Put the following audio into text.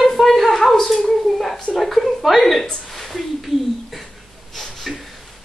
To find her house on Google Maps and I couldn't find it. Creepy.